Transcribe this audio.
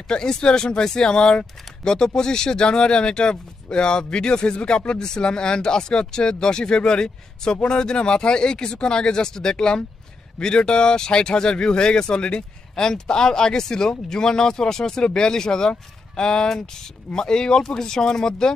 একটা ইন্সপিরেশন পাইছি। আমার গত 25শে জানুয়ারি আমি একটা ভিডিও ফেসবুকে আপলোড দিছিলাম অ্যান্ড আজকে হচ্ছে 10ই ফেব্রুয়ারি। সো 15 দিনের মাথায় এই কিছুক্ষণ আগে জাস্ট দেখলাম ভিডিওটা 60,000 ভিউ হয়ে গেছে অলরেডি। অ্যান্ড তার আগে ছিল জুমার নামাজ পড়ার সময় ছিল 42,000। অ্যান্ড এই অল্প কিছু সময়ের মধ্যে।